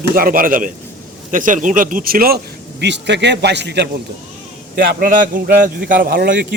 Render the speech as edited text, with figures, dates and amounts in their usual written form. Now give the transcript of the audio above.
দুধ আরও বাড়ে যাবে। দেখছেন গরুটার দুধ ছিল 20 থেকে 22 লিটার পর্যন্ত। তো আপনারা গরুটা যদি কারো ভালো লাগে কি।